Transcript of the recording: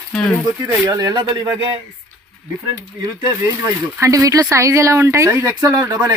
ನಿಮ್ಗೆ ಗೊತ್ತಿದೆ, ಎಲ್ಲದಲ್ಲಿ ಇವಾಗ ಡಿಫ್ರೆಂಟ್ ಇರುತ್ತೆ ರೇಂಜ್ ವೈಸ್. అంటే వీటిలో సైజ్ ఎలా ఉంటాయి? Size XL or double.